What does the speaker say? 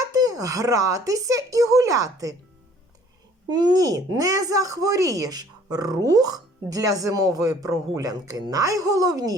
Гратися і гуляти. Ні, не захворієш. Рух для зимової прогулянки найголовніший.